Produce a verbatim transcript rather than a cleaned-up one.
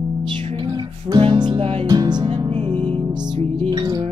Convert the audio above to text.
True friends, lions in need, sweetie.